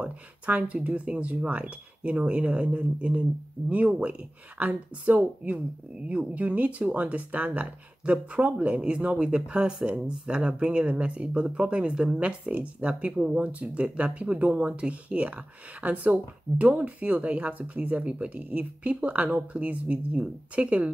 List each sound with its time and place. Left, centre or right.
0.0 s speech: right